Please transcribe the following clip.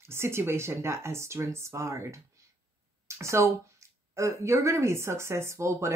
situation that has transpired. So you're going to be successful, but